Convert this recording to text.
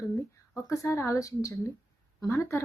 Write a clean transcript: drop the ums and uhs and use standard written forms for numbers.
ఒక్కసారి ఆలోచించండి. మన తరం.